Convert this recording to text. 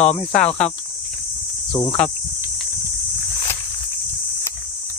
ไม่ทราบครับ สูงครับ